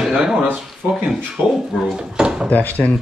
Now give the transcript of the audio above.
I know, that's fucking choke, bro. Dashdin.